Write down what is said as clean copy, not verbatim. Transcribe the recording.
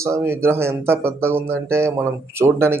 స్వామి విగ్రహం ఎంత పెద్దగా ఉందంటే మనం చూడడానికి.